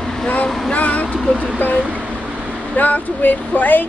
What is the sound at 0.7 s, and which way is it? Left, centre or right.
Music, left.